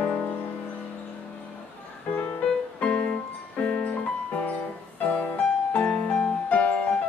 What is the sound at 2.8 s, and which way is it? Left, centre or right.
Music, left.